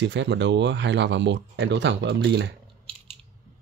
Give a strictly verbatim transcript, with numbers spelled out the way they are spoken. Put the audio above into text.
Xin phép mà đấu hai loa vào một. Em đấu thẳng vào âm ly này.